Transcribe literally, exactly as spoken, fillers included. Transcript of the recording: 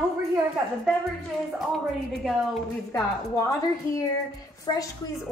Over here, I've got the beverages all ready to go. We've got water here, fresh squeezed